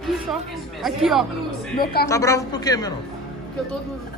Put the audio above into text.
Aqui só. Aqui, ó. Meu carro. Tá bravo por quê, meu irmão? Porque eu tô duro.